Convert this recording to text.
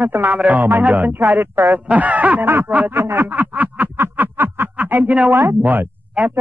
Thermometer. Oh, my husband tried it first, and then I brought it to him. And you know what? What? After